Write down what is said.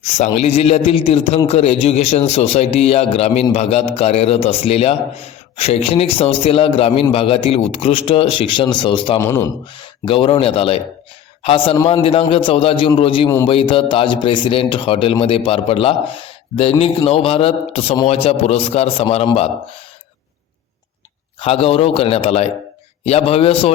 सांगली जिल्ह्यातील तीर्थंकर education society या ग्रामीण भागात कार्यरत असलेल्या शैक्षणिक संस्थेला ग्रामीण भागातील उत्कृष्ट शिक्षण संस्था म्हणून गौरवण्यात आलंय. हा सन्मान दिनांक 14 जून रोजी मुंबई इथं ताज प्रेसिडेंट हॉटेलमध्ये पार पडला. दैनिक नवभारत समूहाच्या पुरस्कार समारंभात हा गौरव करण्यात आलाय. या भव्य सोहळ्यात.